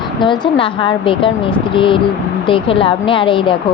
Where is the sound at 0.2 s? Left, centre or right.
Centre.